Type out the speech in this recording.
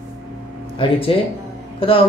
알겠지? 그 다음.